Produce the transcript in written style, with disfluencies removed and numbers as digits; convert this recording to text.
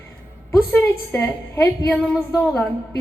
Bu süreçte hep yanımızda olan,